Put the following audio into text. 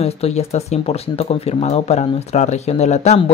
Esto ya está 100% confirmado para nuestra región de Latam.